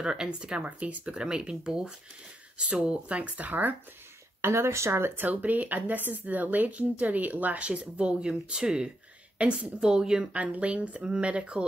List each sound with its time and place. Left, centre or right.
0.0 s a woman's voice: centre
4.4 s speech: right
5.1 s a woman's voice: right